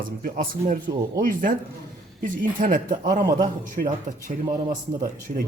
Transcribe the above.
Bir asıl mevzu o. O yüzden biz internette aramada şöyle, hatta kelime aramasında da şöyle.